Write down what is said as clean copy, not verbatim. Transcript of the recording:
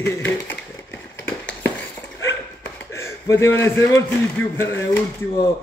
Potevano essere molti di più per l'ultimo.